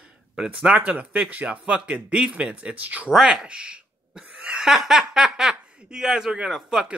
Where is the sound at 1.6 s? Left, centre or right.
Centre.